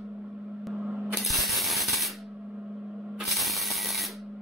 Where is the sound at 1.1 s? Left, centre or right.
Centre.